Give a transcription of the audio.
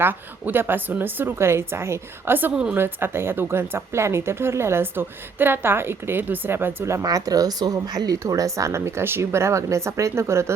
उद्यापासूनच सुरू करायचं आहे असं म्हणूनच आता या दोघांचा प्लॅन इथं ठरलेला असतो. तर आता इकडे दुसऱ्या बाजूला मात्र सोहम हल्ली थोडासा अनामिकाशी बरा वागण्याचा प्रयत्न करत.